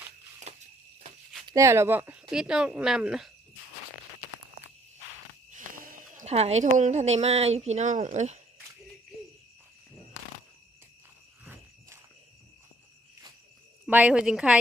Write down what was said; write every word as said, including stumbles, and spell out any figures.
แล้วเราบอกปิดนอกนำนะ ถ่ายธงทันได้มาอยู่พี่น้องเอ้ย ใบหัวจิงไข่